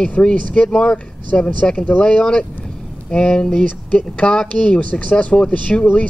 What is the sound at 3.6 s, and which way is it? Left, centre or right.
Speech, left.